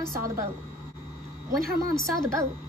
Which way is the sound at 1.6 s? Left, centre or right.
Right.